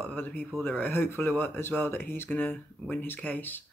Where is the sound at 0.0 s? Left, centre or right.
Left.